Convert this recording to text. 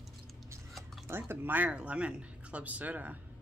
I like the Meyer Lemon Club Soda.